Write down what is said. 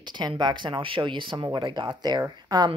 to 10 bucks, and I'll show you some of what I got there.